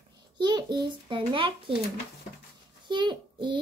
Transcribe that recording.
Here is the napkin. Here is